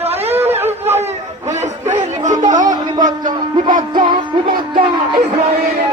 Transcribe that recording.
ফিলিস্তিন নিপাত যাক, নিপাত যাক, ইসরায়েল।